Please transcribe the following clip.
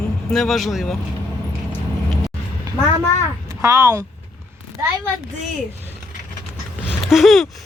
Неважливо. Мама, Хау. Дай воды.